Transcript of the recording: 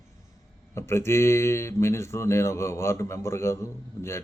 ప్రతి మినిస్టరు, నేను ఒక వార్డు మెంబర్ కాదు.